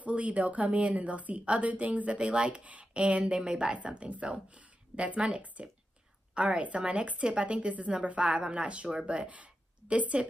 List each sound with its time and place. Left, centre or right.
0.0 s a woman's voice: right
1.7 s a woman's voice: right
2.1 s speech: right
2.6 s speech: right
2.9 s speech: right
3.4 s speech: right
3.7 s a woman's voice: right
6.4 s speech: right
6.9 s speech: right
9.3 s a sound: right